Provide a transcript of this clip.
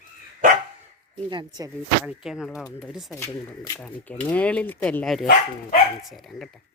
കാണിച്ചാൽ കാണിക്കാനുള്ളതുണ്ട്. ഒരു സൈഡും കൂടെ ഉണ്ട് കാണിക്കാൻ. മേളിലത്തെ എല്ലാ ദിവസവും ഞാൻ കാണിച്ചു തരാം കേട്ടോ.